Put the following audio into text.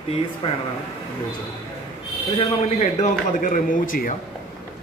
T സ്പാനറാണ് ഉപയോഗിച്ചത്. അതിനുശേഷം നമ്മളിനി ഹെഡ് നമുക്ക് പതുക്കെ റിമൂവ് ചെയ്യാം.